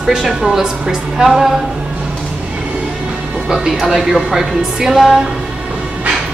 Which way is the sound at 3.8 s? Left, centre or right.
Centre.